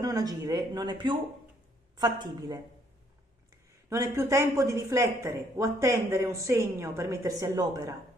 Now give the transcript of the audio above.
Non agire non è più fattibile. Non è più tempo di riflettere o attendere un segno per mettersi all'opera.